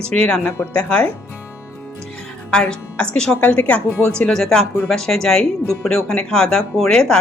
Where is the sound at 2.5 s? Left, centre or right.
Centre.